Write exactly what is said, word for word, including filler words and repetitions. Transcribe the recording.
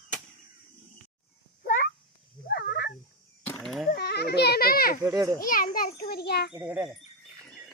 அந்த இருக்கு பாருங்க. எடு, எடு.